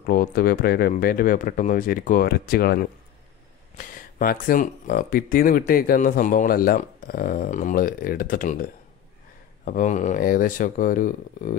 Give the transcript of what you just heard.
Cloth paper ആയാലും എംബേന്റെ paper ഇട്ടൊന്ന് ശരിക്കും ഉരച്ച് കളഞ്ഞു. മാക്സിമം ഭിത്തിയിൽ നിന്ന് വിട്ട് നിൽക്കുന്ന സംഭവങ്ങളെല്ലാം നമ്മൾ എടുത്തിട്ടുണ്ട്. അപ്പം ഏകദേശമൊക്കെ ഒരു